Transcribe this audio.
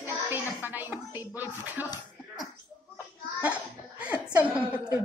Nagpay na pala yung tablecloth. Sa mga.